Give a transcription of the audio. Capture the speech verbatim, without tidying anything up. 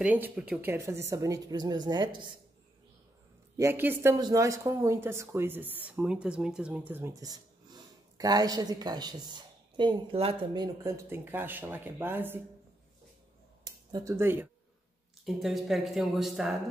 Frente, porque eu quero fazer sabonete para os meus netos. E aqui estamos nós com muitas coisas. Muitas, muitas, muitas, muitas. Caixas e caixas. Tem lá também no canto, tem caixa lá que é base. Tá tudo aí, ó. Então, espero que tenham gostado.